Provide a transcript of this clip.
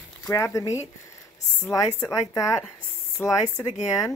Grab the meat, slice it like that, slice it again.